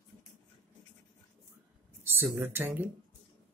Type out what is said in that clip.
Similar triangle.